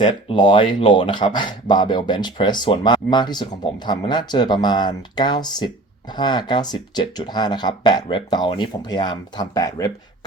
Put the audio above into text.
ซต100โลนะครับ barbell bench press ส่วนมากมากที่สุดของผมทำน่าเจอประมาณ 95 97.5 นะครับ 8 rep แต่วันนี้ผมพยายามทำ8 rep.